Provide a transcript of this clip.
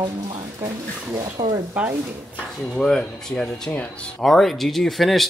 Oh my goodness, yeah, her would bite it. She would if she had a chance. All right, Gigi finished.